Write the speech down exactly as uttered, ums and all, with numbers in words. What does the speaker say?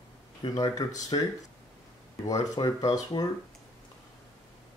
United States, Wi-Fi password.